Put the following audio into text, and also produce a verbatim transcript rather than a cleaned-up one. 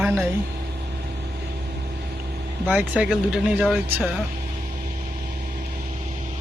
হয় নাই। Bike cycle দুটো নিয়ে যাওয়ার ইচ্ছা।